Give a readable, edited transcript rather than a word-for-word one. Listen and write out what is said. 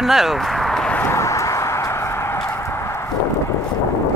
No.